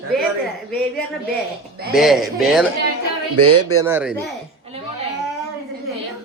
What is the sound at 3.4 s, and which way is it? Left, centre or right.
Speech, right.